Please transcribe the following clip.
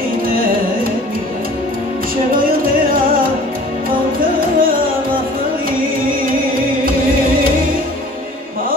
שלא יודע מה קרה בחיים.